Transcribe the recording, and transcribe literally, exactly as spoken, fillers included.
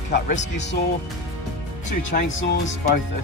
Cut rescue saw, two chainsaws, both.